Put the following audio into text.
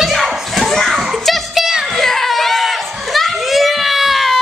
Touchdown! Yes! Yes!